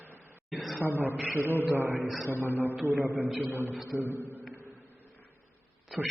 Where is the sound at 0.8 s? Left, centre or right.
Right.